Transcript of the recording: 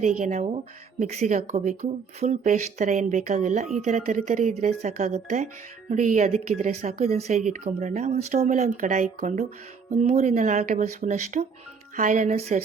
ಹೀಗೆ ನಾವು ಮಿಕ್ಸಿಗೆ ಹಾಕ್ಕೋಬೇಕು. ಫುಲ್ ಪೇಸ್ಟ್ ಥರ ಏನು ಬೇಕಾಗಿಲ್ಲ, ಈ ಥರ ತರಿ ತರಿ ಇದ್ದರೆ ಸಾಕಾಗುತ್ತೆ. ನೋಡಿ, ಅದಕ್ಕಿದ್ರೆ ಸಾಕು. ಇದನ್ನು ಸೈಡ್ಗೆ ಇಟ್ಕೊಂಬಿಡೋಣ. ಒಂದು ಸ್ಟವ್ ಮೇಲೆ ಒಂದು ಕಡಾಯಿ ಇಟ್ಕೊಂಡು ಒಂದು 3ರಿಂದ 4 ಟೇಬಲ್ ಸ್ಪೂನಷ್ಟು ಆಯಿಲನ್ನು.